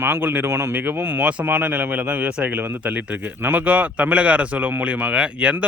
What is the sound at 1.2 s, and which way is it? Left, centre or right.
Speech, right.